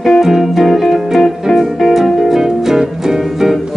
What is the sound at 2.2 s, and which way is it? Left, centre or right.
Music, centre.